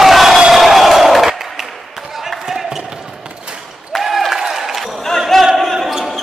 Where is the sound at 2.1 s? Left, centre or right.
Centre.